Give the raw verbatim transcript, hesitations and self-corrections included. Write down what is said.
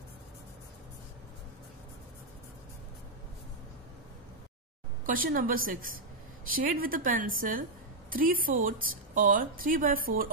Question number six. Shade with a pencil three fourths or three by four.